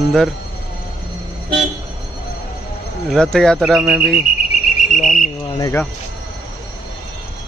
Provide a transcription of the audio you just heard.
अंदर रथ यात्रा में भी प्लान नहीं हुआ आने का।